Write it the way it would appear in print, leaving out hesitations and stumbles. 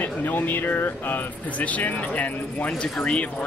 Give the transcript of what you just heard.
Millimeter of position and 1 degree of